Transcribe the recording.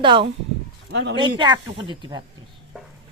দাও। এইটা একটুকু দিতে পারতিস।